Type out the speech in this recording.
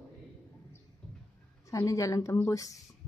Sana jalan tembus.